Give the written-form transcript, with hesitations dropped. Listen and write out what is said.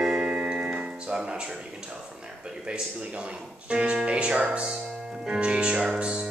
So I'm not sure if you can tell from there, but you're basically going A sharps, G sharps,